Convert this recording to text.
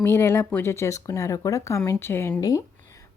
మీరు ఎలా పూజ చేసుకున్నారో కూడా కామెంట్ చేయండి.